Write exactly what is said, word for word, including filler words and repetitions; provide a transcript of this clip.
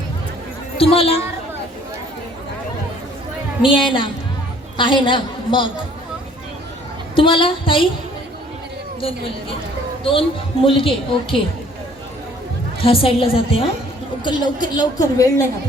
तुम्हाला? मी आहे ना, आहे ना. मग तुम्हाला ताई? दोन मुलगे. दोन मुलगे, ओके. ह्या साईडला जाते. हा, लवकर लवकर लवकर, वेळ नाही.